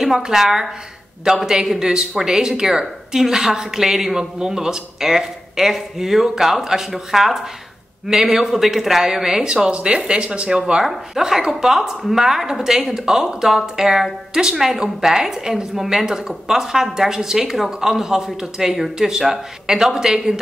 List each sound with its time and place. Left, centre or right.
0.2 s speech: centre
9.5 s speech: right
10.8 s speech: centre